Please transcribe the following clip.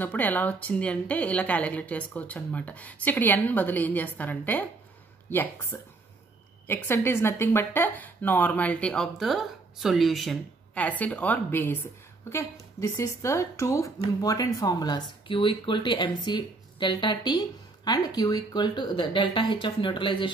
అప్పుడు ఎలా వచ్చింది అంటే ఇలా క్యాలిక్యులేట్ చేసుకోవచ్చు అనమాట. సో ఇక్కడ ఎన్ బదులు ఏం చేస్తారంటే ఎక్స్. ఎక్స్ అంటే is nothing but normality of the solution, acid or base. Okay, this is the two important formulas, Q equal to MC delta T and Q equal to the delta H of neutralization.